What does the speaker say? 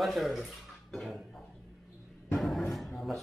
Butter. Ayan. Mas